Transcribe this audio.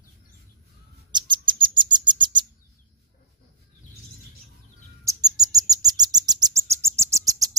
(no speech)